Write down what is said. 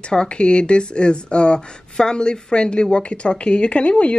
Talkie. This is a family-friendly walkie-talkie. You can even use